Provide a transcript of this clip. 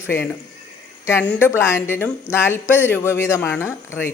ഫേണും. രണ്ട് പ്ലാന്റിനും 40 രൂപ വീതമാണ് റേറ്റ്.